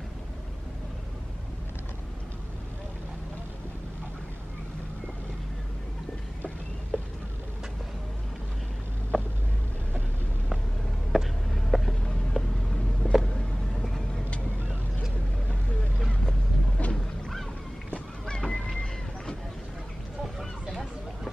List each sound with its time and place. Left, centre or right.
9.1 s vehicle: left
11.1 s a sound: centre
13.0 s vehicle: left
13.7 s vehicle: centre
16.1 s boat: left
18.2 s goose: centre
18.7 s vehicle: centre
20.3 s a sound: centre